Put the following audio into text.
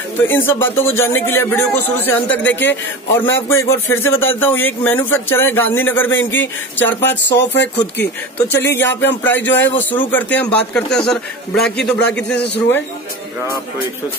तो इन सब बातों को जानने के लिए वीडियो को शुरू से अंत तक देखें। और मैं आपको एक बार फिर से बता देता हूँ, ये एक मैन्युफैक्चर है, गांधीनगर में इनकी 4-5 शॉप है खुद की। तो चलिए यहाँ पे हम प्राइस जो है वो शुरू करते हैं। हम बात करते हैं सर ब्रा की, तो ब्रा कितने से शुरू है? ब्रा आपको 100।